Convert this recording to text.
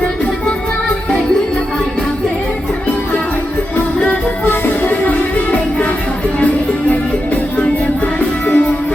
จะต้องมาได้คุยกับไอ้ทางเฟซ ขอหาทุกวันเธอทำให้ได้ข่าวว่ายังมีใจอยู่มาเยี่ยมหา